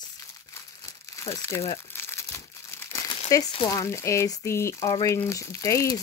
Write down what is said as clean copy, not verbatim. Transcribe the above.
Let's do it. This one is the Orange Daisy.